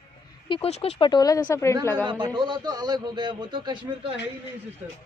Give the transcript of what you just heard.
ये कुछ कुछ पटोला जैसा प्रिंट लगा मुझे। पटोला तो अलग हो गया, वो तो कश्मीर का है ही नहीं सिस्टर।